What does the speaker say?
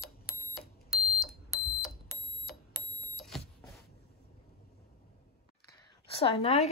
So now